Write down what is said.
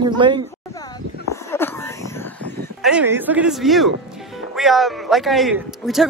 You're laying. Anyways, look at this view. We took